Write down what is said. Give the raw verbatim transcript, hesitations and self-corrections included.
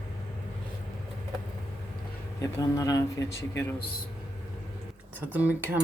Yapanlara afiyet şeker olsun. Tadı mükemmel.